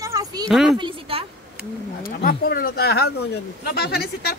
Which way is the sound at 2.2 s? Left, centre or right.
Left.